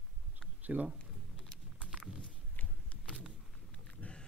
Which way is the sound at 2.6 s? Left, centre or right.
Left.